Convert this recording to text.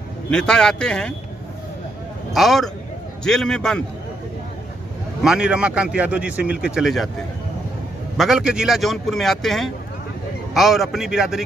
नेता आते हैं और जेल में बंद माननीय रमाकांत यादव जी से मिलकर चले जाते हैं। बगल के जिला जौनपुर में आते हैं और अपनी बिरादरी।